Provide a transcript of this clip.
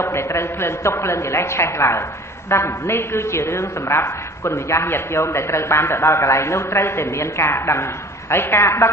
ដែលត្រូវភ្លើងទុក្ខភ្លើងកិលេសឆេះឡើងដឹងនេះគឺជារឿងសម្រាប់គុណម្ចាស់ញាតិញោមដែលត្រូវបានទៅដល់កន្លែងនោះត្រូវតែមានការដឹងហើយការដឹង។